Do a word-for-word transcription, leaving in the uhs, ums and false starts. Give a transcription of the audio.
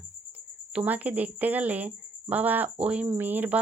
তোমাকে দেখতে গেলে বাবা ওই মেয়ের।